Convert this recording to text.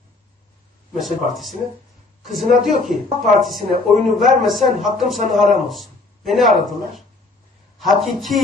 Mesela partisine. Kızına diyor ki partisine oyunu vermesen hakkım sana haram olsun. Beni aradılar. Hakiki.